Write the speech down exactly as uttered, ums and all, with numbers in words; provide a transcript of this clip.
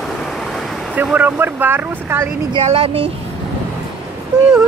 Seumur-umur baru sekali ini jalan nih. Uh.